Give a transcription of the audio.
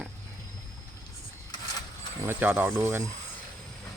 มาจอดออกดูกัน